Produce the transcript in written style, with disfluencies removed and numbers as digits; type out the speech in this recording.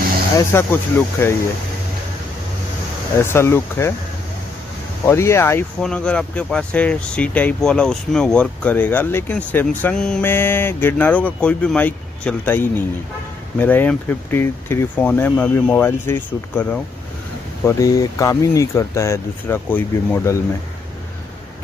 ऐसा कुछ लुक है ये, ऐसा लुक है। और ये आईफोन अगर आपके पास है सी टाइप वाला, उसमें वर्क करेगा, लेकिन सैमसंग में गिरनारो का कोई भी माइक चलता ही नहीं है। मेरा M53 phone है, मैं अभी मोबाइल से ही शूट कर रहा हूँ, पर ये काम ही नहीं करता है दूसरा कोई भी मॉडल में।